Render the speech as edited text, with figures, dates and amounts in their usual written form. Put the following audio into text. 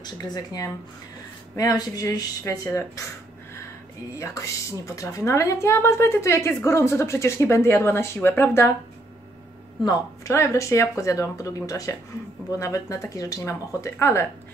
Przegryzek nie wiem. Miałam się wziąć, wiecie, jakoś nie potrafię. No ale jak nie mam apetytu, jak jest gorąco, to przecież nie będę jadła na siłę, prawda? No, wczoraj wreszcie jabłko zjadłam po długim czasie, bo nawet na takie rzeczy nie mam ochoty, ale